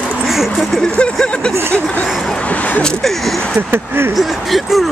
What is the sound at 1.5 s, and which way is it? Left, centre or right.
Speech, right.